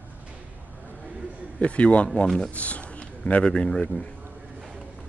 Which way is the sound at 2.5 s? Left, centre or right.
Left.